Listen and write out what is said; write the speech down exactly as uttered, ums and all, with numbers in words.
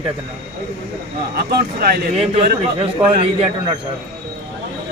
అతను అకౌంట్స్ రాయలేదు ఏం ఇంతవరకు. చేసుకోవాలి ఇది అంటున్నాడు సార్.